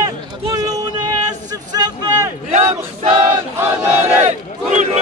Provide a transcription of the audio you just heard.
كلنا السفسافي. يا مخزن حضاري.